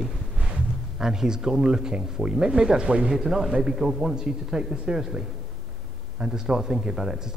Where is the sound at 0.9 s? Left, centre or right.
Centre.